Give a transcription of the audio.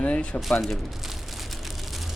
সব পাঞ্জাবি।